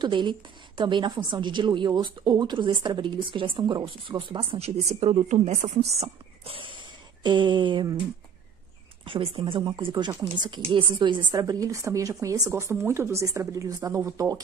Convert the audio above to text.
Dele também na função de diluir os outros extra brilhos que já estão grossos. Gosto bastante desse produto nessa função. Deixa eu ver se tem mais alguma coisa que eu já conheço aqui. Esses dois extra brilhos também eu já conheço. Gosto muito dos extra brilhos da Novo Toque.